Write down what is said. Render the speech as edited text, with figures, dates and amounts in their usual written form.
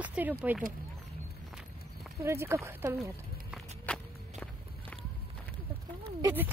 Монастырю пойду. Вроде как там нет. Это.